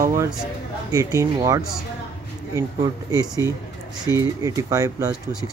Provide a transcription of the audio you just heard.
Powers 18 watts, input AC C85 plus 260.